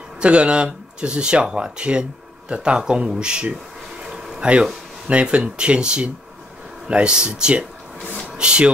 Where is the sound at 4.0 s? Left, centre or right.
Centre.